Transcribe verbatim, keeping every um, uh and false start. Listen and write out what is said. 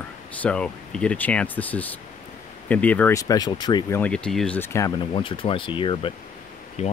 So if you get a chance, this is gonna be a very special treat. We only get to use this cabin once or twice a year, but if you want